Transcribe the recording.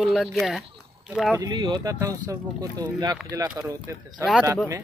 लग गया है। खुजली होता था उस सबको तो उजला खुजला कर रोते थे सब रात में।